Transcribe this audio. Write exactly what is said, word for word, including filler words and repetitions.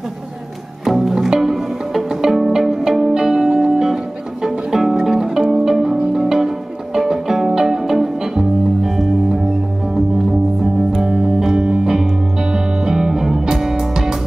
(no speech)